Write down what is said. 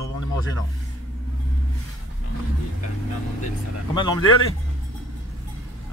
Novo animalzinho não. Como é o nome dele, Sadam? Como é o nome dele?